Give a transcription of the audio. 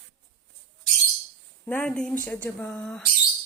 Neredeymiş acaba?